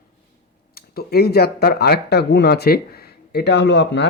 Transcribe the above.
তো এই জাতটার আরেকটা গুণ আছে, এটা হলো আপনার।